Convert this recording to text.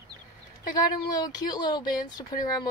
I got him little cute little bands to put around.